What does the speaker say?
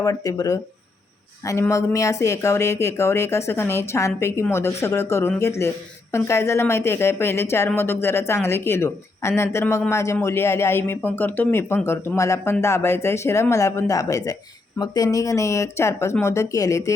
वाटते बरं? आणि मग मी असं एकावर एक एकावर एक असं का नाही छानपैकी मोदक सगळं करून घेतले. पण काय झालं माहिती आहे काय, पहिले 4 मोदक जरा चांगले केलो आणि नंतर मग माझ्या मुली आली, आई मी पण करतो, मी पण करतो, मला पण दाबायचा आहे शिरा, मला पण दाबायचा आहे. मग त्यांनी का नाही एक 4-5 मोदक केले ते.